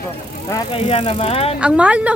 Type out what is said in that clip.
Nakakahiya naman. Ang mahal na.